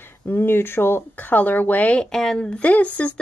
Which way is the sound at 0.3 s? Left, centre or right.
Left.